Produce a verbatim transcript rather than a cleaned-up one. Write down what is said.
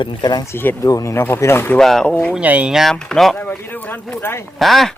พิ่นกำลังสิเฮ็ดอยู่นี่เนาะพ่อพี่น้องที่ว่าโอ้ใหญ่งามเนาะ ได้ว่าที่ได้ท่านพูดได้ ฮะ.